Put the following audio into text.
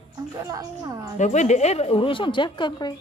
Sampai lah. Lah kowe ndek urung iso jagang, Re.